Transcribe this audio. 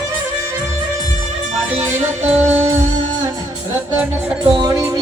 મારી રતન રતન ખટોણી.